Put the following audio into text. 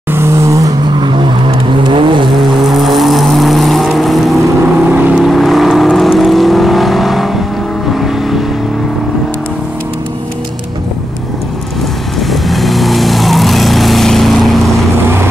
(no speech)